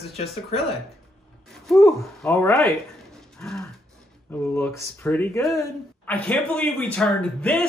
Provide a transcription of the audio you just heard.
It's just acrylic. Whew, all right. Looks pretty good. I can't believe we turned this